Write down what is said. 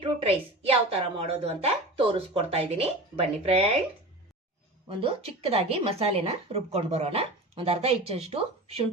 Beetroot rice ಯಾವ ಥರ ಮಾಡೋದು ಅಂತ ತೋರಿಸ್ಕೊಡ್ತಾ ಇದ್ದೀನಿ, ಬನ್ನಿ ಫ್ರೆಂಡ್ಸ್. ಒಂದು ಚಿಕ್ಕದಾಗಿ ಮಸಾಲೆನ ರುಬ್ಕೊಂಡು ಬರೋಣ. ಒಂದು ಅರ್ಧ ಇಂಚಷ್ಟು ಶುಂಠಿ.